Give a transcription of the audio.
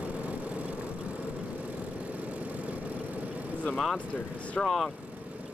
This is a monster. Strong.